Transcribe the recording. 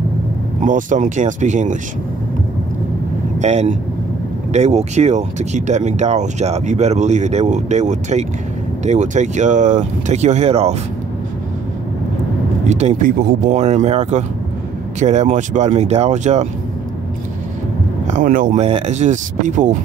Most of them can't speak English. And they will kill to keep that McDowell's job. You better believe it. They will take your head off. You think people who born in America care that much about a McDowell's job? I don't know, man. It's just people.